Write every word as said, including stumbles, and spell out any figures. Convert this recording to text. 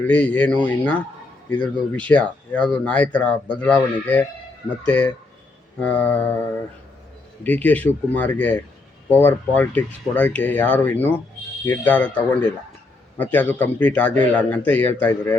ಏನು ಇನ್ನು ಇದ್ರದ್ದು ವಿಷಯ ಯಾವುದು ನಾಯಕರ ಬದಲಾವಣೆಗೆ ಮತ್ತು ಡಿ ಕೆ ಶಿವಕುಮಾರ್ಗೆ ಪವರ್ ಪಾಲಿಟಿಕ್ಸ್ ಕೊಡೋಕ್ಕೆ ಯಾರೂ ಇನ್ನೂ ನಿರ್ಧಾರ ತಗೊಂಡಿಲ್ಲ. ಮತ್ತು ಅದು ಕಂಪ್ಲೀಟ್ ಆಗಲಿಲ್ಲ ಹಂಗಂತ ಹೇಳ್ತಾ ಇದ್ದಾರೆ.